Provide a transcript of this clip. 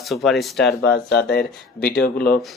Superstar বা যাদের ভিডিওগুলো।